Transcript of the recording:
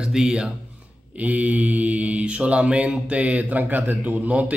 Días y solamente tráncate tú, no te